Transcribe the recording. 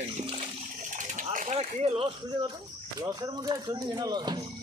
আর ছাড়া কে লস খুঁজে কত লসের মধ্যে চলছে না লস।